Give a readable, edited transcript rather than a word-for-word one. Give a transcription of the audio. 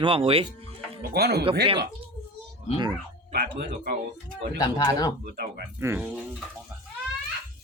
ห้องอุ้ย บ่ก้อน กับแก้ม ปาดมือตัวเก่า ตามทานเนาะ บ่เต้ากัน